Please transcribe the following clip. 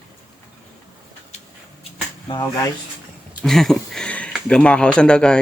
Mahaw, guys. Gamahaw sanda, guys.